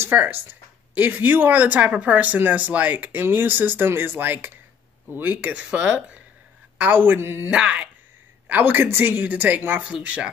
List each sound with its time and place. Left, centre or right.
0.0 s speech: right
7.4 s speech: centre
8.5 s speech: right